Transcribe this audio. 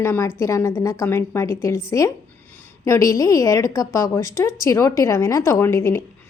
ಮಾಡ್ತೀರಾ ಅನ್ನೋದನ್ನು ಕಮೆಂಟ್ ಮಾಡಿ ತಿಳಿಸಿ. ನೋಡಿ, ಇಲ್ಲಿ 2 ಕಪ್ ಆಗುವಷ್ಟು ಚಿರೋಟಿ ರವೆನ ತೊಗೊಂಡಿದ್ದೀನಿ.